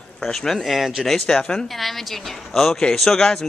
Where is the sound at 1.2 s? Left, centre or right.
Centre.